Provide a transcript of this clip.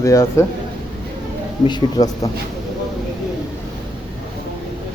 দেওয়া আছে, 20 ফিট রাস্তা।